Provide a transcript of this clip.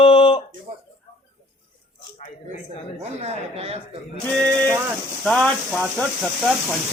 60, 65, 70, 75.